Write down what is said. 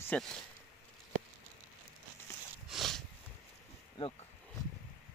Sit. Look.